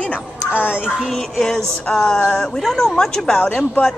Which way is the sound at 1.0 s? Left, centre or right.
Centre.